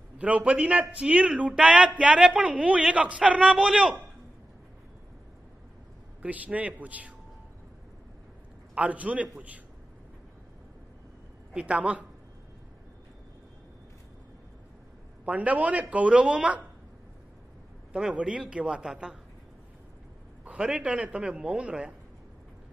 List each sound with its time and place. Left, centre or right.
0.2 s a man's voice: right
6.2 s a man's voice: right
8.7 s a man's voice: right
11.5 s a man's voice: right
15.2 s a man's voice: right
17.9 s a man's voice: centre
20.4 s a man's voice: centre